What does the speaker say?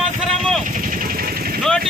సంవత్సరము.